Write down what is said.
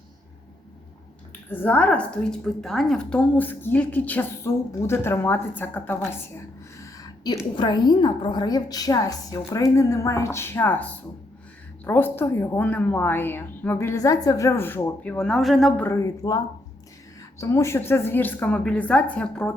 Зараз стоїть питання в тому, скільки часу буде тримати ця катавасія. І Україна програє в часі. України немає часу. Просто його немає. Мобілізація вже в жопі, вона вже набридла. Тому що це звірська мобілізація проти.